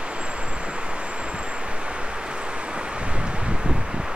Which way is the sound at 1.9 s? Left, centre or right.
Right.